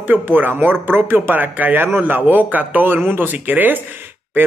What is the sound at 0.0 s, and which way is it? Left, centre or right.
Speech, right.